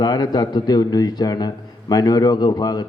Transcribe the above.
പ്രധാന തത്വത്തെ ഉന്നയിച്ചാണ് മനോരോഗ വിഭാഗത്തിൽ.